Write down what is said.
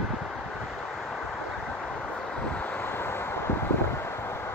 (no speech)